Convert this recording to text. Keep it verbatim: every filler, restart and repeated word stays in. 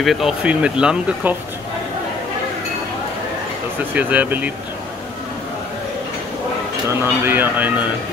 Hier wird auch viel mit Lamm gekocht. Das ist hier sehr beliebt. Dann haben wir hier eine